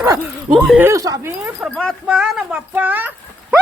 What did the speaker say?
ಸ್ವಾಮಿ ಪರಮಾತ್ಮ ನಮ್ಮಪ್ಪ.